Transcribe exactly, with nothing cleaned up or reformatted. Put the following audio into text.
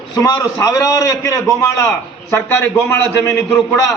ಸುಮಾರು ಸಾವಿರಾರು ಎಕರೆ ಗೋಮಾಳ, ಸರ್ಕಾರಿ ಗೋಮಾಳ ಜಮೀನಿದ್ರು ಕೂಡ.